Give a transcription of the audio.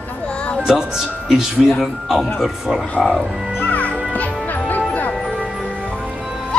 Dat is weer een ander verhaal.